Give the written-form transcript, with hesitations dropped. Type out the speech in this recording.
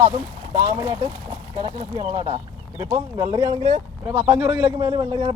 അതും ഡാമേജ് ആയിട്ട് കിടക്കുന്ന സ്ഥിതിയാണുള്ളത് കേട്ടാ. ഇതിപ്പം വെള്ളരി ആണെങ്കിൽ ഒരു 500 കിലോയ്ക്ക് മേലെ വെള്ളരിയാണ്.